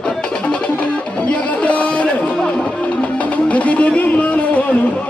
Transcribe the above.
Njaga Doole dëgg dëgg maa la woonu.